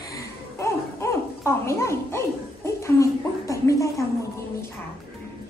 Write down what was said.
ออกไม่ได้เอ้ยเอ้ยทำไงอุ้ยไปไม่ได้ทำไงดีมีขา